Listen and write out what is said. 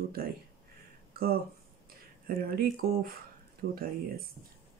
Tutaj koralików, tutaj jest.